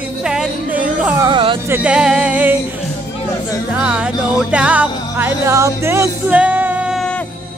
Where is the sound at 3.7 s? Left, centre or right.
Centre.